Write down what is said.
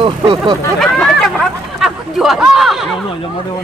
Macam aku jual.